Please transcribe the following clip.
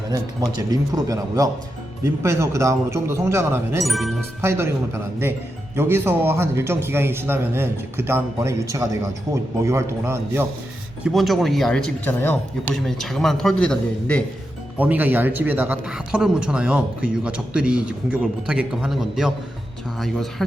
두 번째 림프로 변하고요. 림프에서 그 다음으로 좀 더 성장을 하면은 여기는 spiderling으로 변하는데, 여기서 한 일정 기간이 지나면은 이제 그 다음번에 유체가 돼가지고 먹이 활동을 하는데요. 기본적으로 이 알집 있잖아요. 여기 보시면 자그마한 털들이 달려 있는데 어미가 이 알집에다가 다 털을 묻혀놔요. 그 이유가 적들이 이제 공격을 못하게끔 하는 건데요. 자, 이걸